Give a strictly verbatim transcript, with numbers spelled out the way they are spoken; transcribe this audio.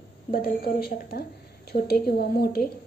बदल करू शकता, छोटे किंवा मोठे.